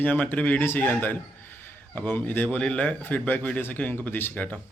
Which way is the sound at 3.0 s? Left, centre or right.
Left.